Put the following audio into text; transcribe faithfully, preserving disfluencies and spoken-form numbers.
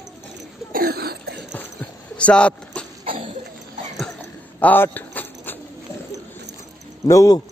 सात, आठ, नऊ.